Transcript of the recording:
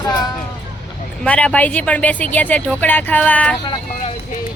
મારા ભાઈજી પણ બેસી ગયા છે ઢોકળા ખાવા.